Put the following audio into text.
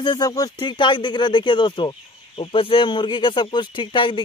से सब कुछ ठीक ठाक दिख रहा है। देखिए दोस्तों ऊपर से मुर्गी का सब कुछ ठीक ठाक दिख।